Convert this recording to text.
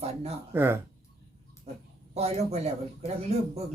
ฝันเนาะ เออ ปล่อยลงไปแล้วก็กำลังลืมเบิ่ง